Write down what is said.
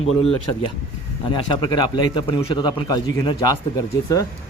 बोलवलं, लक्षात घ्या. आणि अशा प्रकारे आपल्या इथं पण येऊ शकतात. आपण काळजी घेणं जास्त गरजेचं.